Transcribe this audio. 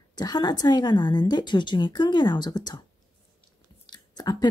자, 하나 차이가 나는데 둘 중에 큰 게 나오죠. 그쵸? 앞에.